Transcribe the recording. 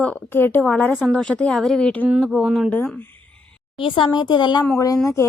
കേട്ട് വളരെ സന്തോഷത്തിൽ അവർ വീട്ടിൽ നിന്ന് പോകുന്നുണ്ട്. ഈ സമയത്ത് ഇതെല്ലാം മുകളിൽ നിന്ന്.